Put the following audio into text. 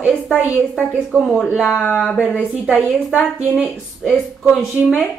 Esta y esta, que es como la verdecita, y esta es con shimmer.